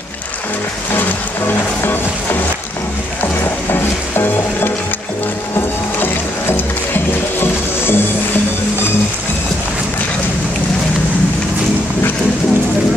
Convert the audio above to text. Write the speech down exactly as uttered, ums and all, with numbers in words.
(no speech)